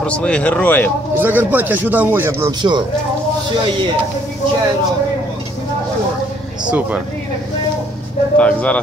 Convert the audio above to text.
Про своїх героїв. Из Закарпаття сюда возят нам все. Все є. Чай робимо. Супер. Так, зараз.